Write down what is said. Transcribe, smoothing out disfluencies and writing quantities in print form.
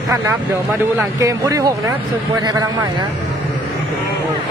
ท่านนะครับเดี๋ยวมาดูหลังเกมคู่ที่ 6 นะครับศึกมวยไทยพลังใหม่นะ